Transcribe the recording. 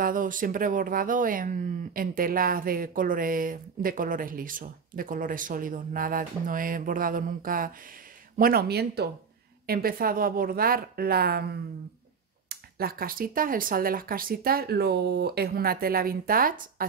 Siempre he bordado en telas de colores lisos, de colores sólidos, nada, no he bordado nunca. Bueno, miento, he empezado a bordar las casitas, el sal de las casitas, es una tela vintage.